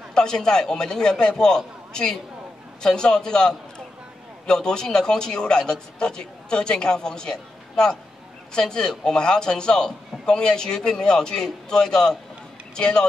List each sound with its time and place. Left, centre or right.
0.1 s a man's voice: centre